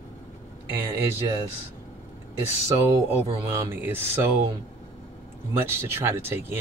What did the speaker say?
And it's so overwhelming. It's so much to try to take in.